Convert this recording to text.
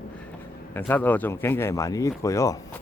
행사도 좀 굉장히 많이 있고요.